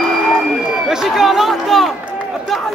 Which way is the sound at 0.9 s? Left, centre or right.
Centre.